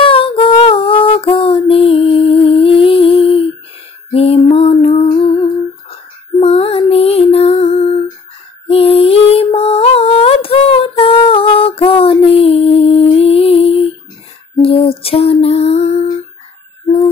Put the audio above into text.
গগনে, এ মন মানে না এই মধুর গনে, জোছনা।